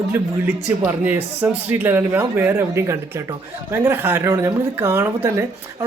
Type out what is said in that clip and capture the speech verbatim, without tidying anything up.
ഇതിൽ വിളിച്ച് പറഞ്ഞ് എസ് എം സ്ട്രീറ്റിലല്ലാണ്ട് ഞാൻ വേറെ എവിടെയും കണ്ടിട്ടില്ല കേട്ടോ. ഭയങ്കര ഹരമാണ്. നമ്മളിത് കാണുമ്പോൾ തന്നെ.